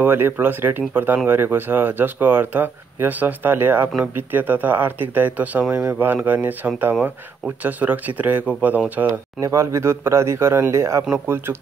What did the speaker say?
AA+ rating प्रदान गरेको छ, जसको अर्थ यस संस्थाले आफ्नो वित्तीय तथा आर्थिक दायित्व समयमै वहन गर्ने क्षमतामा उच्च सुरक्षित रहेको बताउँछ। नेपाल विद्युत प्राधिकरणले आफ्नो कुल।